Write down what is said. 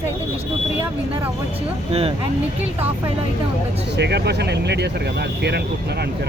అయితే విష్ణుప్రియ విన్నర్ అవ్వచ్చు and Nikhil top 5 లో అయితే ఉండొచ్చు. శేఖర్ బాషాను ఎలిమినేట్ చేశారు కదా, అది ఫేర్ అనుకుంటున్నారా, అన్ఫేర్?